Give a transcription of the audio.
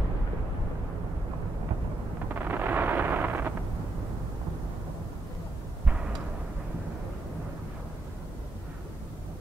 (no speech)